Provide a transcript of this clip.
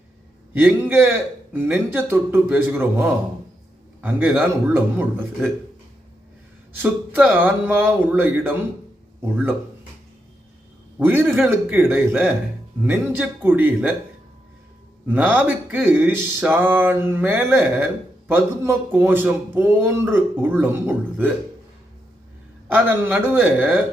எங்கே நெஞ்ச தொட்டு பேசுகிறோமோ அங்கேதான் உள்ளம் உள்ளது. சுத்த ஆன்மா உள்ள இடம் உள்ளம். உயிர்களுக்கு இடையில நெஞ்சக்குழியில நாவிக்கு ஷான் மேல பத்ம கோஷம் போன்று உள்ளம் உள்ளது. அதன் நடுவே.